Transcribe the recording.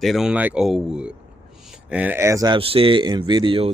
They don't like old wood. And as I've said in videos